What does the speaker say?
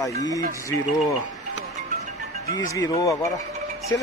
Aí, desvirou. Desvirou agora.